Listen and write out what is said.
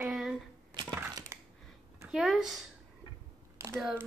And here's the